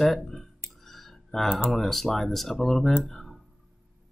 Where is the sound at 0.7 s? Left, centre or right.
Centre.